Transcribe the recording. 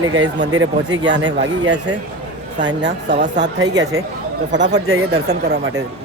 Guys, મંદિરે પહોંચી ગયા અને વાગી ગયા છે સાંજના 7:15 થઈ ગયા છે. તો ફટાફટ જઈએ દર્શન કરવા માટે.